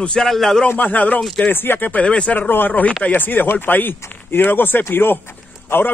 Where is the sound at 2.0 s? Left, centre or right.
Left.